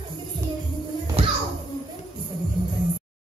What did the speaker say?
Hampir semua kebutuhan yang kalian perlukan bisa ditemukan.